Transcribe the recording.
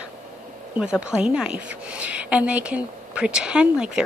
with a play knife, and they can pretend like they're